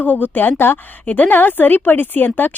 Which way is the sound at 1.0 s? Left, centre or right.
Left.